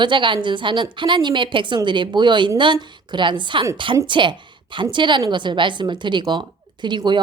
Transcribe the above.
여자가 앉은 산은 하나님의 백성들이 모여있는 그러한 산, 단체라는 것을 말씀을 드리고요.